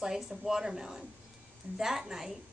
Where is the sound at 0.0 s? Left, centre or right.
Centre.